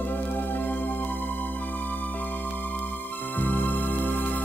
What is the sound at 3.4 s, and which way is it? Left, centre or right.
Music, left.